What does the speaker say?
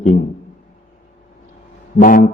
ริง บาง